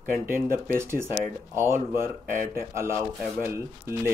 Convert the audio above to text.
Contained the pesticide, all were at allowable.